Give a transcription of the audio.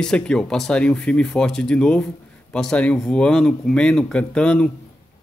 Isso aqui, ó, passarinho firme e forte de novo. Passarinho voando, comendo, cantando.